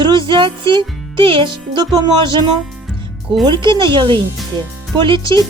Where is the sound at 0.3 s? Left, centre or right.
Centre.